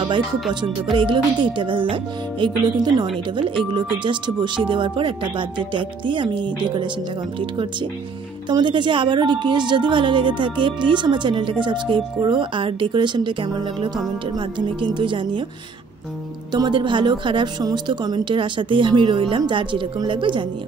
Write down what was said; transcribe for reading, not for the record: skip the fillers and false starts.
সবাই খুব পছন্দ করে। এগুলো কিন্তু ইটেবল নয়, এগুলো কিন্তু নন ইটেবল। এগুলোকে জাস্ট বসিয়ে দেওয়ার পর একটা বার্থডে ট্যাগ দিয়ে আমি ডেকোরেশনটা কমপ্লিট করছি। তোমাদের কাছে আবারও রিকোয়েস্ট, যদি ভালো লেগে থাকে প্লিজ আমার চ্যানেলটাকে সাবস্ক্রাইব করো, আর ডেকোরেশনটা কেমন লাগলো কমেন্টের মাধ্যমে কিন্তু জানিও। তোমাদের ভালো খারাপ সমস্ত কমেন্টের আশাতেই আমি রইলাম, যার যেরকম লাগবে জানিও।